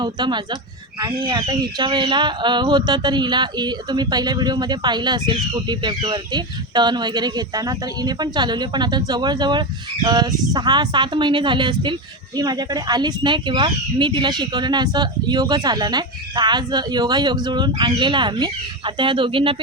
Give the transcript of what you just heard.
नव्हतं माझं आणि आता हिच्या वेळेला होतं. तर हिला तुम्ही पहिल्या व्हिडिओमध्ये पाहिलं असेल स्कूटी पेप्टवरती टर्न वगैरे घेताना, तर हिने पण चालवली. पण आता जवळजवळ 6-7 महिने झाले असतील, ही माझ्याकडे आलीच नाही किंवा मी तिला शिकवलं नाही, असं योगच आला नाही. तर आज योगायोग जुळून आणलेला आहे आम्ही. आता ह्या दोघींना.